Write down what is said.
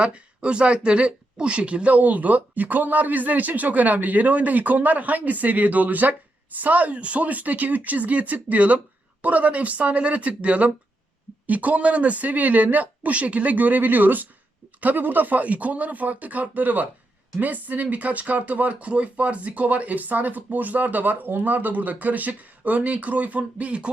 Özellikleri bu şekilde oldu. İkonlar bizler için çok önemli. Yeni oyunda ikonlar hangi seviyede olacak? Sağ sol üstteki 3 çizgiye tıklayalım. Buradan efsanelere tıklayalım. İkonların da seviyelerini bu şekilde görebiliyoruz. Tabi burada ikonların farklı kartları var. Messi'nin birkaç kartı var. Cruyff var, Zico var. Efsane futbolcular da var. Onlar da burada karışık. Örneğin Cruyff'un bir ikon